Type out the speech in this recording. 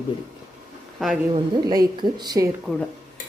ಬಿಡಿ. ಹಾಗೆ ಒಂದು ಲೈಕ್, ಶೇರ್ ಕೂಡ.